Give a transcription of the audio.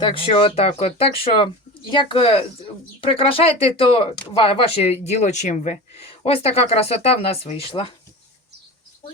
Так що отак от. Так що, як прикрашаєте, то ваше діло, чим ви. Ось така красота в нас вийшла.